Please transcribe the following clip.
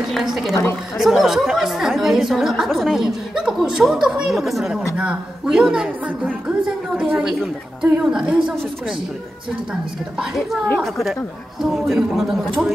きましたけども、その消防士さんの映像の後に、なんかこうショートフィルムのような、うよな偶然の出会いというような映像も少しついてたんですけど、あれはどういうものなのか、ちょっ